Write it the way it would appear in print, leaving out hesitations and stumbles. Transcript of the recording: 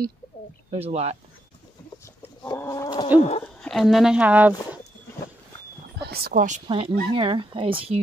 There's a lot. Ooh. And then I have a squash plant in here that is huge.